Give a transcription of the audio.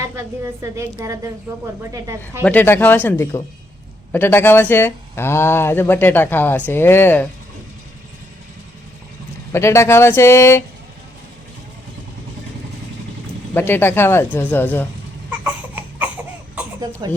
4-5 દિવસ તો એક ધારા દરરોજ બપોર બટેટા ખાઈ. બટેટા ખાવા છે ને દીકુ? બટેટા ખાવા છે? હા, જો બટેટા ખાવા છે. બટેટા ખાવા છે, બટેટા ખાવા. જો જો જો.